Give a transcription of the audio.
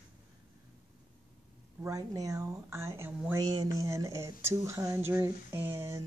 Right now, I am weighing in at 200 and.